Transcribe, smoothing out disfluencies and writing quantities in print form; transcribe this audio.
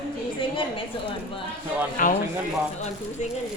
ถุงใส่เงินแม่สะอ่อนบ่ สะอ่อน เอา ใช้เงินบ่ สะอ่อนถุงใส่เงิน